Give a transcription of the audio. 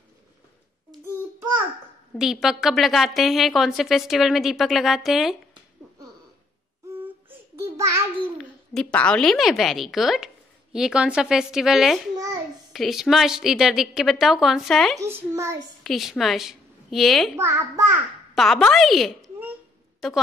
दीपक। दीपक कब लगाते हैं? कौन से फेस्टिवल में दीपक लगाते हैं? दिवाली में। दीपावली में। Very good. ये कौन सा फेस्टिवल है? क्रिसमस। क्रिसमस। इधर देख के बताओ कौन सा है? क्रिसमस। क्रिसमस। ये बाबा। बाबा है ये? तो।